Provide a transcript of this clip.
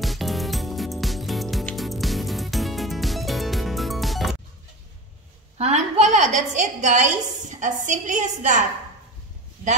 And voila, that's it guys. As simple as that.